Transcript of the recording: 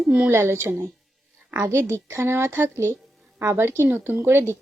মূল আলোচনায়। আগে দীক্ষা নেওয়া থাকলে আবার কি নতুন করে দীক্ষা?